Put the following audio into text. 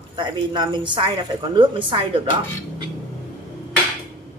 Tại vì là mình xay là phải có nước mới xay được đó.